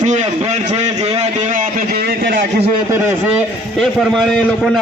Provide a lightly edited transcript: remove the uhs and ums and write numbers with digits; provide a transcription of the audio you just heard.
અભણ છે, જેવા દેવા આપણે જેવી રીતે રાખીશું એ તો રહેશે. એ પ્રમાણે એ લોકોના.